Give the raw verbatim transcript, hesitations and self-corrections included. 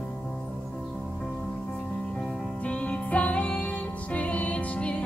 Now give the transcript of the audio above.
Die Zeit steht still.